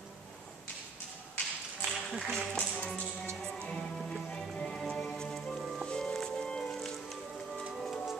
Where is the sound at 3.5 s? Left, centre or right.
Centre.